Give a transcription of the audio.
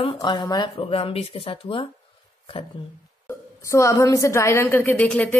और हमारा प्रोग्राम भी इसके साथ हुआ खत्म। सो अब हम इसे ड्राई रन करके देख लेते।